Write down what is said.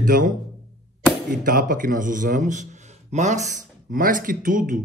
Dedão e tapa que nós usamos, mas mais que tudo,